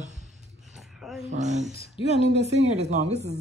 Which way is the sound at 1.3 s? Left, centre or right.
Right.